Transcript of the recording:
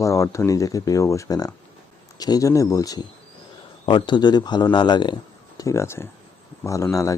অর্থ নিজেকে পেয়েও বসবে না। সেই জন্যই বলছি, অর্থ যদি ভালো না লাগে ঠিক আছে, ভালো না লাগে।